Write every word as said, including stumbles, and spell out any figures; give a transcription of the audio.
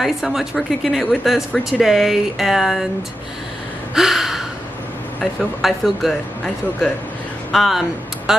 Guys so much for kicking it with us for today, and I feel I feel good. I feel good. Um,